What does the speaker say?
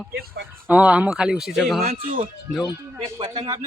હા, આમાં ખાલી ઉસી જગહ જો.